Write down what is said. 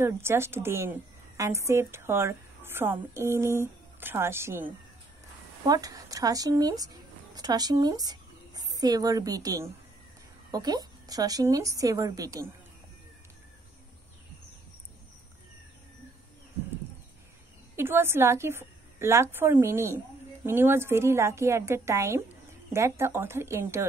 Just then and saved her from any thrashing. What thrashing means? Thrashing means severe beating. Okay, thrashing means severe beating. It was luck for Minnie. Minnie was very lucky at the time that the author entered.